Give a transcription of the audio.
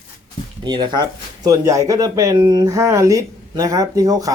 นี่นะครับ ส่วนใหญ่ก็จะเป็น 5 ลิตรนะครับ ที่เขาขาย